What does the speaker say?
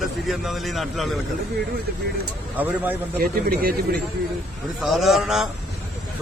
സ്ഥിതി എന്താണെന്ന് ഈ നാട്ടിലെ ആളുകൾക്ക് അവരുമായി ബന്ധപ്പെട്ട് ഒരു സാധാരണ.